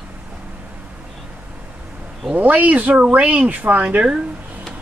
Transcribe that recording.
Laser rangefinders.